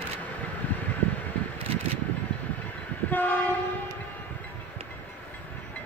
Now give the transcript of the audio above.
(no speech)